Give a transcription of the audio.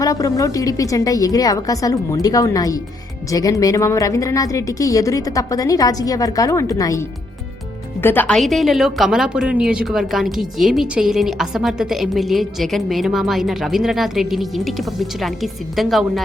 కమలాపురంలో TDP జెండా ఎగిరే అవకాశాలు మొండిగా ఉన్నాయి. జగన్ మేనమామ రవీంద్రనాథ్ రెడ్డికి ఎదురీత తప్పదని రాజకీయ వర్గాలు అంటున్నాయి. గత 5 ఏళ్లలో కమలాపురం నియోజకవర్గానికి ఏమీ చేయలేని అసమర్థత ఎమ్మెల్యే జగన్ మేనమామ అయిన రవీంద్రనాథ్ రెడ్డిని ఇంటికి పంపించడానికి సిద్ధంగా ఉన్నారు.